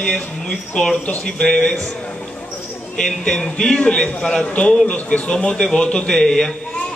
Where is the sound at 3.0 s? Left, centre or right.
Centre.